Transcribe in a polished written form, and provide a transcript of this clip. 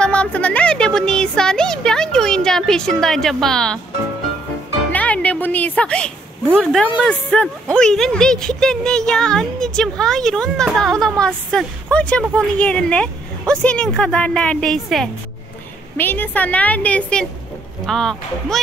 Tamam sana. Nerede bu Nisa? Ne, hangi oyuncağın peşinde acaba? Nerede bu Nisa? Burada mısın? O elindeki de ne ya anneciğim? Hayır, onunla da alamazsın. Koy çabuk onu yerine. O senin kadar neredeyse. Melisa neredesin? Aa, bu